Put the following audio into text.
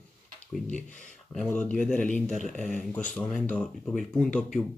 Quindi, a mio modo di vedere, l'Inter è in questo momento proprio il punto più